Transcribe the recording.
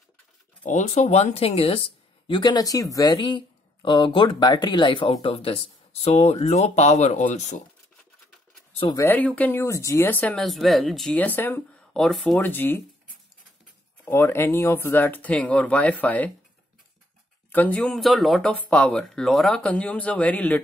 Also, one thing is you can achieve very good battery life out of this. So low power also. So where you can use GSM as well, GSM or 4G or any of that thing or Wi-Fi consumes a lot of power. LoRa consumes a very little.